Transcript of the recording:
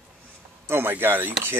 Oh my God, are you kidding?